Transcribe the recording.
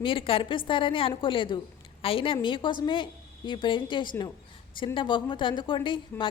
మీరు కనిపిస్తారని అనుకోలేదు. అయినా మీకోసమే ఈ ప్రెజెంటేషను. చిన్న బహుమతి అందుకోండి. మా.